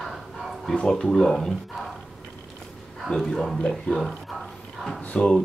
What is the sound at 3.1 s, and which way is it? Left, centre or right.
Speech, centre.